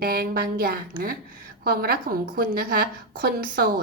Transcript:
ปลงบางอย่างนะ ความรักของคุณนะคะ คนโสด